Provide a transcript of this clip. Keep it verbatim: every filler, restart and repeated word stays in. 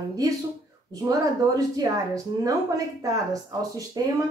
Além disso, os moradores de áreas não conectadas ao sistema.